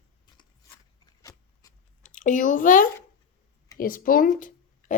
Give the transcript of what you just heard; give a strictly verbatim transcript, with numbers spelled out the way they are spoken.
Juve. Jest punkt.